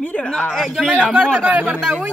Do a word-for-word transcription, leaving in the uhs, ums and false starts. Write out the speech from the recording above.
Mire, no, eh, yo me lo corto con el corta uñas.